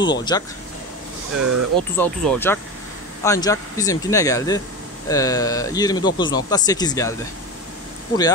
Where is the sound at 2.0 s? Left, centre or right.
Centre.